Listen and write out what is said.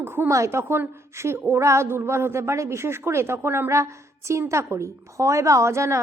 ঘুমাই তখন সেই ওরা দুর্বল হতে পারে, বিশেষ করে তখন আমরা চিন্তা করি, ভয় বা অজানা।